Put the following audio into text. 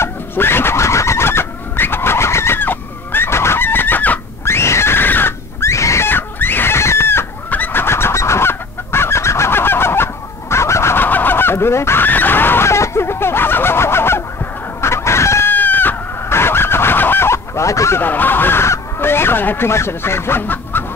See? I do that? Well, I think you got enough. You don't have too much of the same thing.